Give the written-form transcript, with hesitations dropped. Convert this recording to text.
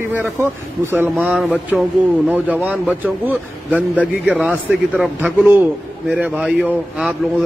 में रखो। मुसलमान बच्चों को, नौजवान बच्चों को गंदगी के रास्ते की तरफ ढकलो। मेरे भाइयों, आप लोगों।